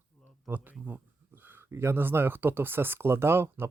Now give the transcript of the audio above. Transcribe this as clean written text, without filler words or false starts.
От, я не знаю, хто то все складав.